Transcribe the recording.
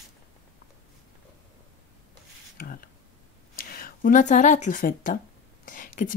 ونترات الفضة.